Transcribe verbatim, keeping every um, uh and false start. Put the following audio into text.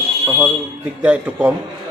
শহর দিক দিয়ে একটু কম।